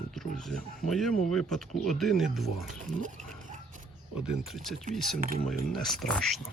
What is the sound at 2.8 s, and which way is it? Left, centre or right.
Speech, right.